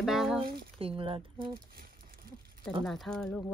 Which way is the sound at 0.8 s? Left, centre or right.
Centre.